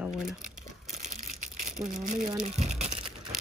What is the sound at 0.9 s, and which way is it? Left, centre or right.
Crushing, centre.